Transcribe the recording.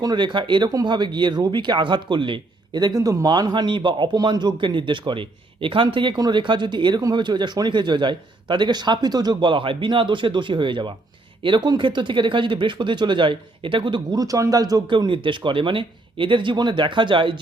কোনো রেখা এরকমভাবে গিয়ে রবিকে আঘাত করলে এদের কিন্তু মানহানি বা অপমান যোগকে নির্দেশ করে। এখান থেকে কোনো রেখা যদি এরকমভাবে চলে যায়, শনি ক্ষেত্রে চলে যায়, তাদেরকে শাপিত যোগ বলা হয়, বিনা দোষে দোষী হয়ে যাওয়া। এরকম ক্ষেত্র থেকে রেখা যদি বৃহস্পতি চলে যায়, এটা কিন্তু গুরুচণ্ডাল যোগকেও নির্দেশ করে। মানে এদের জীবনে দেখা যায়।